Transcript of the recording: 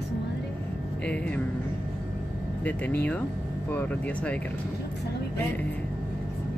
Detenido por Dios sabe qué razón.